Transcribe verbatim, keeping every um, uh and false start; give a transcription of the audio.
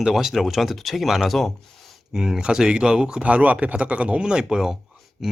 하시더라고요. 저한테 또 책이 많아서 음, 가서 얘기도 하고 그 바로 앞에 바닷가가 너무나 이뻐요.